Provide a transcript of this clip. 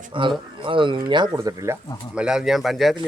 അതൊന്നും ഞാൻ കൊടുത്തിട്ടില്ല. അല്ലാതെ ഞാൻ പഞ്ചായത്തിൽ.